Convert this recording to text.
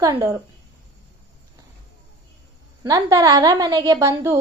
ಕಂಡರು. ನಂತರ ಅರಮನೆಗೆ ಬಂದು.